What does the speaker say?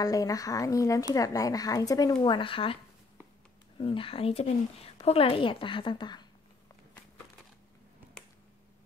เลยนะคะ นี่เริ่มที่แบบแรกนะคะอันนี้จะเป็นวัวนะคะ นี่นะคะอันนี้จะเป็นพวกรายละเอียดนะคะต่างๆ